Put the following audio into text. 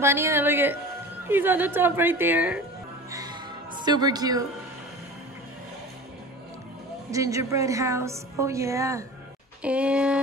Bunny, and then look at, he's on the top right there. Super cute. Gingerbread house. Oh yeah. And